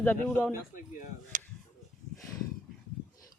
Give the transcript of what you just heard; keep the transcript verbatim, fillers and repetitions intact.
যাবি, উড়াও না।